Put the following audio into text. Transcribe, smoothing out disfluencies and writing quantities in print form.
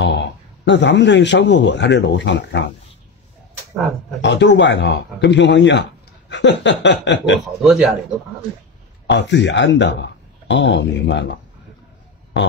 哦，那咱们这上厕所，他这楼上哪儿上去？啊，都是外头，跟平房一样。我好多家里都安了。啊，自己安的。哦，明白了。